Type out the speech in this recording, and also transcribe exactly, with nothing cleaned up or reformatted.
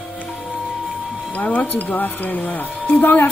Why won't you go after anyone else? He's going after.